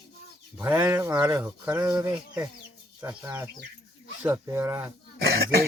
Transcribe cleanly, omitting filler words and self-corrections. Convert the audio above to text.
भयानक. अरे हो, खरं रे, तसा असं सफेरा जे.